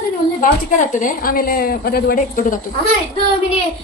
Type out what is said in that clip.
ಬಾವು ಚಿಕ್ಕದಾಗ್ತದೆ, ಆಮೇಲೆ ಅದರದ್ದು ವಡೆ ದೊಡ್ಡದಾಗ್ತದೆ. ಇದು ಮಿನಿ.